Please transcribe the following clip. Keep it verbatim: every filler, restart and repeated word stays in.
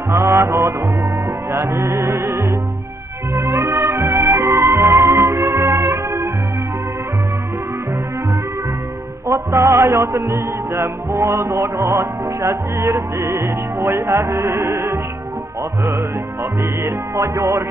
Áradó zenét. A tájat nézem boldogan, s ez érzés oly erős, a völgy, a vér, a gyors.